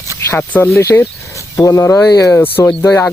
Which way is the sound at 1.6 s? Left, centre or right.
Left.